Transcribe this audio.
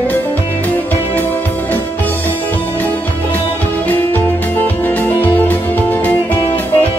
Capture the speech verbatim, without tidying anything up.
(no speech)